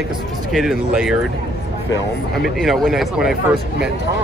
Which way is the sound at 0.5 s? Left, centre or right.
Centre.